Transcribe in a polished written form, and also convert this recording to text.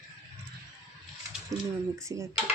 ಇಲ್ಲಿ ಮಿಕ್ಸಿಗೆ ಹಾಕಿ.